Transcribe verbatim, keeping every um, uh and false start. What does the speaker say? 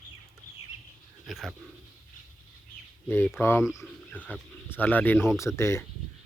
นะครับ มีพร้อมนะครับศาลาดินโฮมสเตย์